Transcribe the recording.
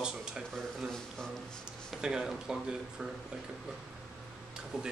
Also a typewriter, and then I think I unplugged it for like a couple days.